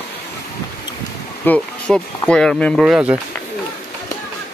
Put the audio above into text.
To sob choir member ase.